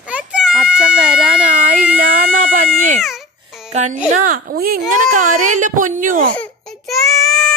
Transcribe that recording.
അച്ഛൻ വരാനായില്ലാന്നാ പഞ്ഞേ. കണ്ണാ, ഉയ്യ്, ഇങ്ങനെ കരയല്ലേ പൊന്നുവോ?